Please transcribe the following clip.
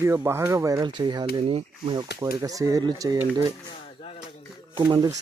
Video బాగా viral చేయాలని మా యొక్క కోరిక. షేర్లు చేయండి, ఎక్కువ మందికి.